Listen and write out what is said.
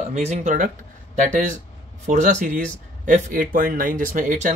Amazing product, that is Forza series F8.9, जिसमें 8 channel.